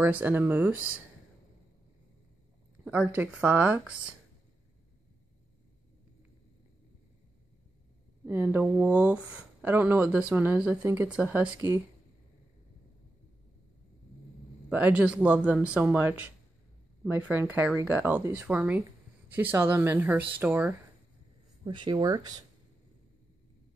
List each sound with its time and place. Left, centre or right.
0.0 s speech: centre
2.8 s speech: centre
8.3 s speech: centre
14.7 s speech: centre
21.6 s speech: centre